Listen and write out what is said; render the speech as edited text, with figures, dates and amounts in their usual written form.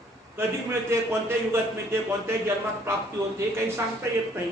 कधी मिळते, कोणत्या युगात मिळते, कोणत्या जन्मात प्राप्ती होते, काही सांगता येत नाही.